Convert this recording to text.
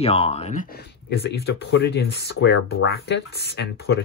is that you have to put it in square brackets and put a